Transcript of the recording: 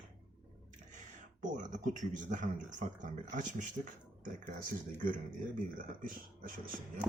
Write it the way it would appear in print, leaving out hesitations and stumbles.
Bu arada kutuyu biz daha önce ufaktan bir açmıştık. Tekrar siz de görün diye bir daha bir açılışını yapalım.